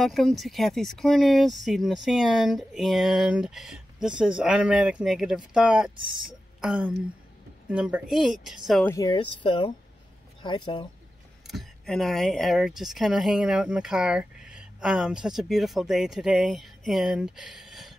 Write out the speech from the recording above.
Welcome to Kathy's Corners, Seed in the Sand, and this is Automatic Negative Thoughts, number 8. So here's Phil. Hi, Phil. And I are just kind of hanging out in the car. Such a beautiful day today, and